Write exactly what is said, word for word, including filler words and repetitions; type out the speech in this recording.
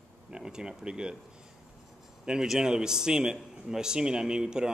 And that one came out pretty good. Then we generally we seam it. And by seaming I mean we put it on.